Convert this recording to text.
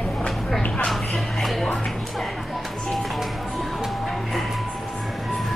本号上海国安站，请从1号出站。